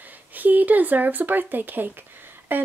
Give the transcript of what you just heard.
He deserves a birthday cake. And